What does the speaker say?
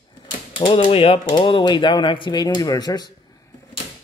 All the way up, all the way down, activating reversers.